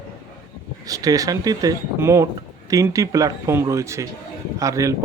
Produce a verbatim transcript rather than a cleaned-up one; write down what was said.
স্টেশনটিতে মোট তিনটি প্ল্যাটফর্ম রয়েছে আর রেল।